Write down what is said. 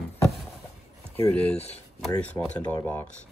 Here it is, very small $10 box.